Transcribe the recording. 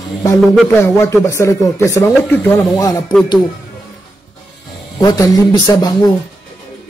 Balongwe epai ya Wata oyo basalaki orchestre bango tutu wana, bango awa na Poto. Wata limbisa bango.